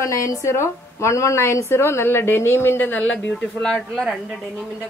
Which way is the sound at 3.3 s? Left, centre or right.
Centre.